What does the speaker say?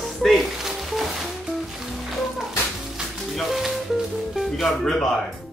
Steak. We got ribeye.